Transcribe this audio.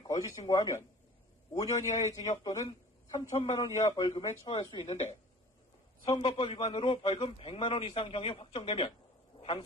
거짓 신고하면 5년 이하의 징역 또는 3천만 원 이하 벌금에 처할 수 있는데 선거법 위반으로 벌금 100만 원 이상형이 확정되면.